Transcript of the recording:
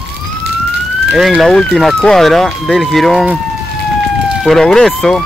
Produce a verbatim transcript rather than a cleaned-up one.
En la última cuadra del Jirón Progreso.